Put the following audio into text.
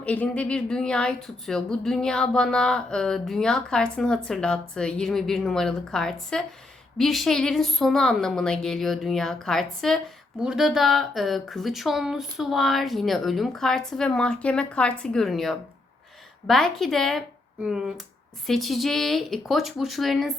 Elinde bir dünyayı tutuyor. Bu dünya bana dünya kartını hatırlattı. 21 numaralı kartı. Bir şeylerin sonu anlamına geliyor dünya kartı. Burada da kılıç onlusu var. Yine ölüm kartı ve mahkeme kartı görünüyor. Belki de seçeceği koç burçlarının